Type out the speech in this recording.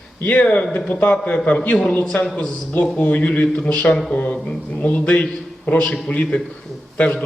Є депутати, там Ігор Луценко з блоку Юлії Тимошенко, молодий, хороший політик, теж.